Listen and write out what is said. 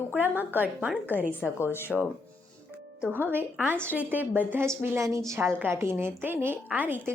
ટુકડામાં cut પણ કરી શકો છો. તો હવે આ જ રીતે બધા જ બીલાની છાલ કાઢીને તેને આ રીતે